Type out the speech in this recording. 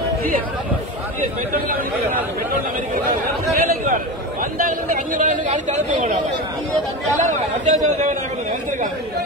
Petrol வந்தாங்க 500 அடிச்சு அனுப்ப வேணாம். எல்லாரும் அத்தியாவசிய தேவை வந்திருக்காங்க.